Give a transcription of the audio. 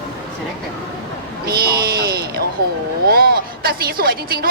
Selected นี่ โอ้โห แต่สีสวยจริง ๆ ด้วย